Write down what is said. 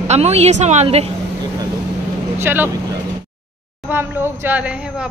अम्मू ये संभाल दे, चलो। अब हम लोग जा रहे हैं।